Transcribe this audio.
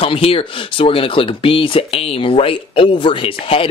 Come here. So we're going to click B to aim right over his head.